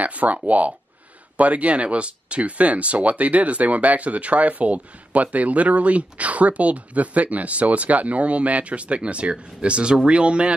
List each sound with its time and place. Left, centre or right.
0.0 s speech: right